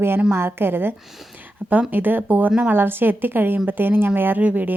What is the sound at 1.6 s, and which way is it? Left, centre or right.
A woman's voice, right.